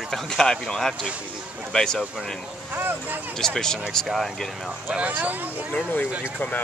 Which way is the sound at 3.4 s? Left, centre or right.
Centre.